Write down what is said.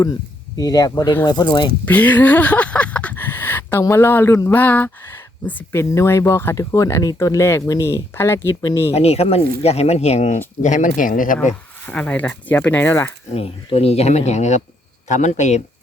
ปีแรกบ่ได้หน่วยพ่อหน่วย ต้องมารอลุ้นว่า มันสิเป็นหน่วยบ่ค่ะทุกคน อันนี้ต้นแรกมื้อนี้ภารกิจมื้อนี้ อันนี้ครับมันอย่าให้มันแห้งอย่าให้มันแห้งเลยครับเด้อ อะไรล่ะเสียไปไหนแล้วล่ะ นี่ตัวนี้อย่าให้มันแห้งเลยครับถ้ามันไป